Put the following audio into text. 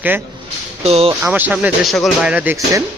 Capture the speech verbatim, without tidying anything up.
ওকে, তো আমার সামনে যে সকল ভাইরা দেখছেন।